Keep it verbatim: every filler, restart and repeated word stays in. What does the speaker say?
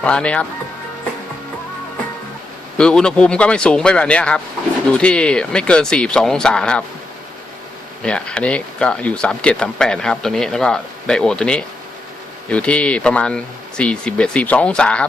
ประมาณนี้ครับ คืออุณหภูมิก็ไม่สูงไปแบบนี้ครับ อยู่ที่ไม่เกิน สี่สิบสอง องศานะครับ เนี่ย อันนี้ก็อยู่ สามสิบเจ็ด สามสิบแปด นะครับ ตัวนี้ แล้วก็ไดโอดตัวนี้ อยู่ที่ประมาณ สี่สิบเอ็ด สี่สิบสอง องศาครับ